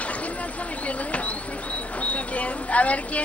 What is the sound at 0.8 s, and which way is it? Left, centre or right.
A man's voice, left.